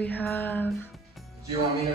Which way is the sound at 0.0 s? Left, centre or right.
Centre.